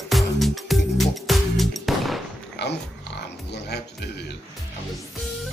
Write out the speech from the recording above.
I'm gonna have to do this. I mean,